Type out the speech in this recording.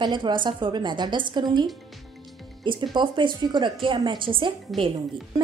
पहले थोड़ा सा फ्लोर पे मैदा डस्ट करूंगी। इस पे पफ पेस्ट्री को रख के अब मैं अच्छे से बेलूंगी।